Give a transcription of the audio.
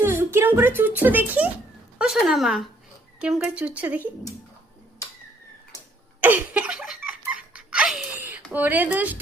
কিরম করে চুচ্ছ দেখি। ও সোনা মা, কিরম করে চুচ্ছ দেখি। ওরে দুষ্ট।